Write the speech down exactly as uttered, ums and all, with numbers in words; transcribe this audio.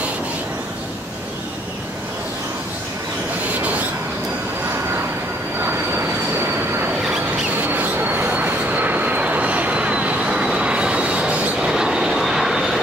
(no speech)